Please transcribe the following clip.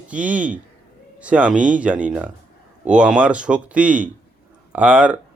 কি সে আমিই জানি না। ও আমার শক্তি আর।